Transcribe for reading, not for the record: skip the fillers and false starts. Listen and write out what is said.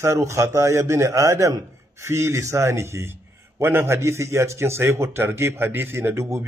Khataya bin Adam fi lisanihi. Wannan hadisi iya cikin Sahihu Targhib, hadisi na.